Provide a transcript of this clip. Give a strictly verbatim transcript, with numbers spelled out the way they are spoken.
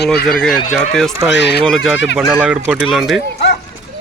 లో జరిగే జాతీయ స్థాయి ఒంగోలు జాతి బండలాగుడు పోటీలు అండి.